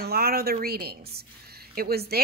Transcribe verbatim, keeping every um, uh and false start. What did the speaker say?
A lot of the readings. It was there.